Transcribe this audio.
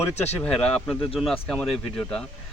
মরিচ চাষি ভাইরা, আপনাদের জন্য আজকে আমার এই ভিডিওটা।